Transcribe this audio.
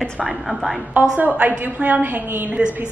It's fine, I'm fine. Also, I do plan on hanging this piece